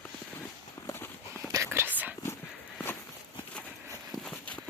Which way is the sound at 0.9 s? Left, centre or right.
Left.